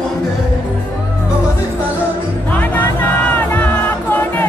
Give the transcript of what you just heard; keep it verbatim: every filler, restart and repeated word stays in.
Non, non, non, la.